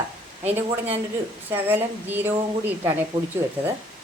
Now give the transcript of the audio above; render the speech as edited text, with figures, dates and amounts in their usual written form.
അതിന്റെ കൂടെ ഞാനൊരു ശകലം ജീരകവും കൂടി ഇട്ടാണ് പൊടിച്ചു വെച്ചത്.